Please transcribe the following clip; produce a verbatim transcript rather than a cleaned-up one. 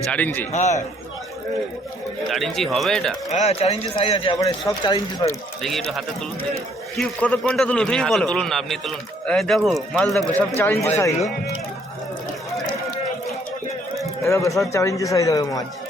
চার ইঞ্চি? হ্যাঁ। চার ইঞ্চি হবে এটা? হ্যাঁ, চার ইঞ্চি সাইজ আছে, আবার সব চার ইঞ্চি সাইজ। দেখি একটু হাতে তুলুন দেখি। কি কত কোনটা তুলো তুমি বলো। এমনি হাতে তুলুন না, আপনি তুলুন। এই দেখো মাল দেখো, সব চার ইঞ্চি সাইজ। এই দেখো সব চার ইঞ্চি সাইজ হবে মাছ।